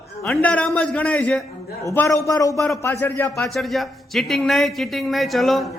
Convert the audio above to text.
Under arm જ ગણાય છે. ઉભા રહો, ઉભા રહો, ઉભા રહો, પાછળ જા, પાછળ જા. ચીટિંગ નહીં, ચીટિંગ નહીં. ચલો.